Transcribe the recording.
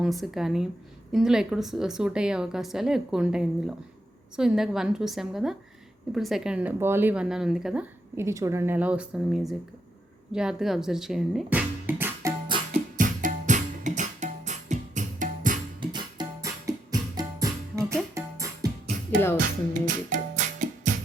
కానీ ఇందులో ఎక్కువ సూట్ అయ్యే అవకాశాలు ఎక్కువ ఉంటాయి ఇందులో. సో ఇందాక 1 చూసాం కదా, ఇప్పుడు సెకండ్ బాలీ 1 అని ఉంది కదా, ఇది చూడండి ఎలా వస్తుంది మ్యూజిక్, జాగ్రత్తగా అబ్జర్వ్ చేయండి. ఓకే, ఇలా వస్తుంది మ్యూజిక్.